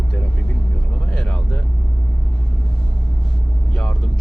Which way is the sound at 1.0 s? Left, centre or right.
Centre.